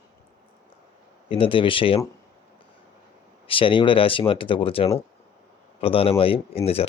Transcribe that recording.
ഇന്നത്തെ വിഷയം ശനിയുടെ രാശിമാറ്റത്തെക്കുറിച്ചാണ് പ്രധാനമായും ഇന്ന് ചർച്ച.